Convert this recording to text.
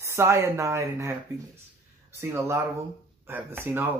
Cyanide and Happiness. Seen a lot of them. I haven't seen all.